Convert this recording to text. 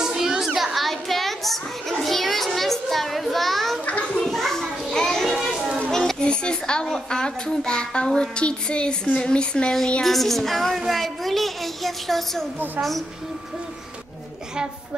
We use the iPads, and here is Miss Dareva. And this is our art room. Our teacher is Miss Marianne. This is our library, and have lots of books. Some people have.